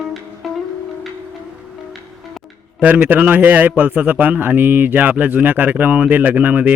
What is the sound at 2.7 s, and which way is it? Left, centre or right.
A man's voice, right.